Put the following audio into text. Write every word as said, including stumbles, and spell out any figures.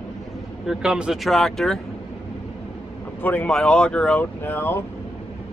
Here comes the tractor. I'm putting my auger out now.